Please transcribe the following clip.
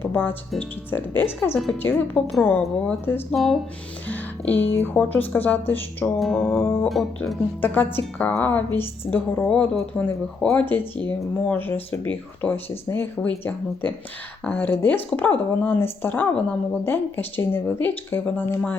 Побачили, що це редиска, захотіли попробувати знову. І хочу сказати, що от така цікавість до городу, от вони виходять і може собі хтось із них витягнути редиску. Правда, вона не стара, вона молоденька, ще й невеличка, і вона не має.